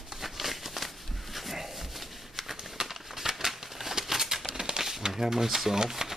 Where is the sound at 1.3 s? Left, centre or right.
Centre.